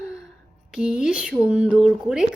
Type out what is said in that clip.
কি সুন্দর করে।